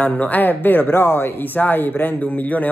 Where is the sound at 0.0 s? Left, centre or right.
Left.